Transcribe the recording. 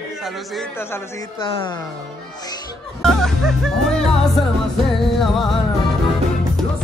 Saludcita, saludcita. Con las armas en la mano.